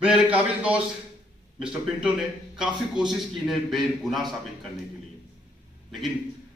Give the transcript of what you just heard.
मेरे काबिल दोस्त मिस्टर पिंटो ने काफी कोशिश की इन्हें बेगुनाह साबित करने के लिए, लेकिन।